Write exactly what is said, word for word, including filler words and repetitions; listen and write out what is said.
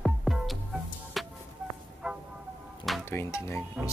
one twenty-nine.